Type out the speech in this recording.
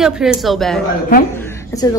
Up here is so bad. Huh? I said.